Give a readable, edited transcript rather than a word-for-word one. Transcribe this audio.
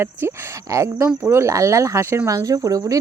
যাচ্ছি একদম পুরো লাল লাল হাঁসের মাংস পুরোপুরি।